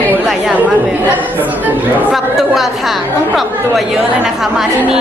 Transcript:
หลายอย่างมากเลย ปรับตัวค่ะ ต้องปรับตัวเยอะเลยนะคะ มาที่นี่